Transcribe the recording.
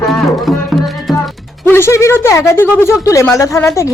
পুলিশের বিরুদ্ধে একাধিক অভিযোগ তুলে মালদা থানাতে।